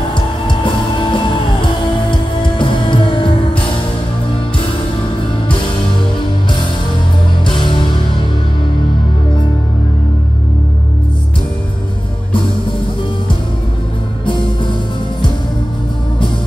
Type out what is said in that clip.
(no speech)